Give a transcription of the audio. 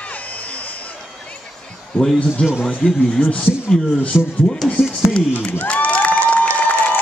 Ladies and gentlemen, I give you your seniors from 2016.